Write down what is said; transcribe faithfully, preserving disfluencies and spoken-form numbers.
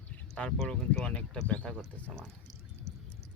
তারপরেও কিন্তু অনেকটা ব্যথা করতেছে আমার।